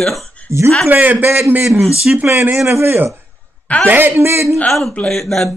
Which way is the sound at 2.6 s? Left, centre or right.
Right.